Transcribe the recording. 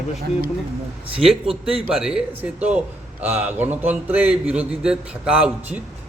সে করতেই পারে, সে তো গণতন্ত্রে বিরোধীদের থাকা উচিত।